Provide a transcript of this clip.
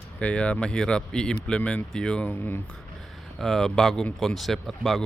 Kaya mahirap i-implement yung bagong concept at bagong